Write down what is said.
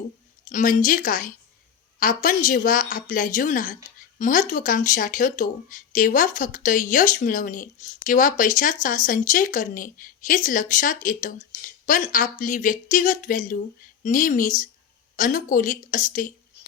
म्हणजे काय? आपण जेव्हा आपल्या जीवनात महत्त्वाकांक्षा ठेवतो, तेव्हा फक्त यश मिळवणे किंवा पैशाचा संचय करणे हेच लक्षात येतं. पण आपली व्यक्तिगत व्हॅल्यू नेहमीच अनुकूलित असते.